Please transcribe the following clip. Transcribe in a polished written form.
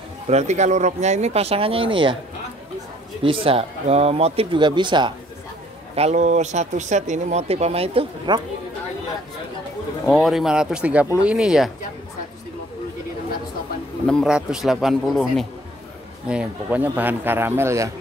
Berarti kalau roknya ini pasangannya ini ya? Bisa. Motif juga bisa. Kalau satu set ini motif sama itu rok? Oh, 530 ini ya? 680 nih. Nih, pokoknya bahan karamel ya.